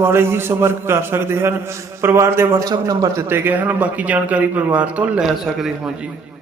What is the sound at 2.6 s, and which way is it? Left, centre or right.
Speech, right.